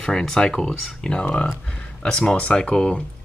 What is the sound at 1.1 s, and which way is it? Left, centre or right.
Speech, centre.